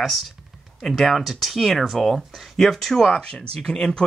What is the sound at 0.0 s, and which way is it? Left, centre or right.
Speech, centre.